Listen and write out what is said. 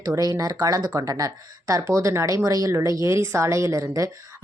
துறையினர் கலந்து கொண்டனர். தற்போது நடைமுறையில் உள்ள ஏரி சாலையிலிருந்து.